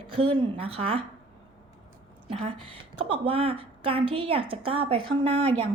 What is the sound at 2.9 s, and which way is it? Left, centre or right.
Speech, right.